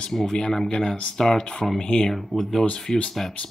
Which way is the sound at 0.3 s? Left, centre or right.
Left.